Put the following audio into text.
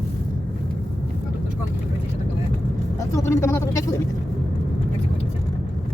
Тут до школи дітям пройти ще так далеко. А цього племінника мала 45 хвилин. Як цього кінця.